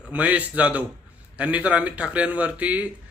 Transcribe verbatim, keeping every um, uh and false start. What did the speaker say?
महेश जाधव यांनी तर अमित ठाकरे यांवरती.